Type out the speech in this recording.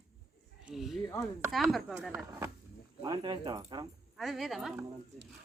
Sambar powder. మరంత వేస్తావా కారం? అదే వేదమా?